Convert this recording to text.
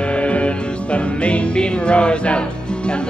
The main beam roars out and